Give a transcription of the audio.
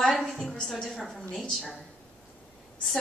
Why do we think we're so different from nature?